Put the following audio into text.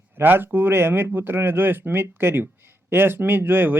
રાજકુંવરે હમીરપુત્રને જોઈ સ્મિત કર્યું. એ સ્મિત જોઈ.